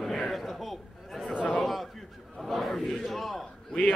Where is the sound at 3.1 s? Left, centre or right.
Centre.